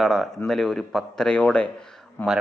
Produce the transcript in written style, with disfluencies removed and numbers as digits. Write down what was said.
ഇന്നലെ ഒരു 10:30-ഓടെ.